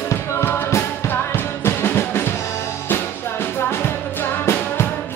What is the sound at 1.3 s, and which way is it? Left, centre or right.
Music, left.